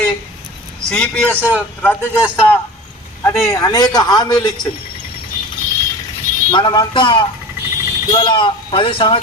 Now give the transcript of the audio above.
CPS రద్దు చేస్తా అని అనేక హామీలు ఇచ్చింది. మనమంతా ఇవాళ 10 సంవత్సరాలు.